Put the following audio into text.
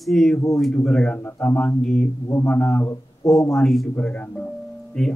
හෝ ඉටු කරගන්නවා. තමන්ගේ උවමනාව කොහොම හරි ඉටු කරගන්නවා. ඒ.